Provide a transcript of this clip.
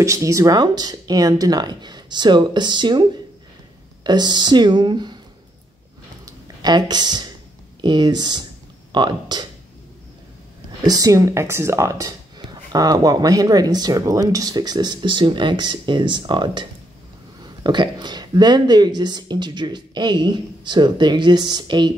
Switch these around and deny. So assume x is odd. Assume x is odd. Wow, my handwriting is terrible. Let me just fix this. Assume x is odd. Okay, then there exists integer a, so there exists a.